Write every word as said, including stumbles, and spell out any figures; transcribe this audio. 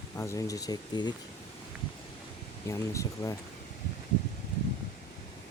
Az önce çektiydik. Yanlışlıkla.